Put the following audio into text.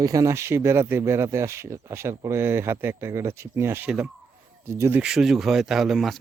ওইখানে আসছি বেড়াতে বেড়াতে আসার পরে হাতে একটা করে ছিপ নিয়ে আসছিলাম, যদি সুযোগ হয় তাহলে মাছ।